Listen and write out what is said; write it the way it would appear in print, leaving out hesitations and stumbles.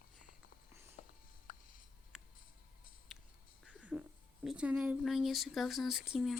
Bir tane Herobrine gelse kafasına sıkayım ya.